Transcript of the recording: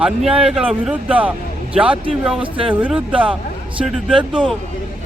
ಅನ್ಯಾಯಗಳ ವಿರುದ್ಧ, ಜಾತಿ ವ್ಯವಸ್ಥೆಯ ವಿರುದ್ಧ ಸಿಡಿದೆದ್ದು.